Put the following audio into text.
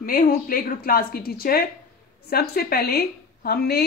मैं हूँ play group class की टीचर। सबसे पहले हमने